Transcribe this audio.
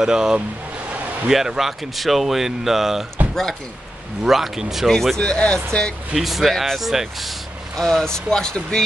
But we had a rocking show in rocking show. Peace to the Aztec. Peace to the Aztecs. Squash the Beat.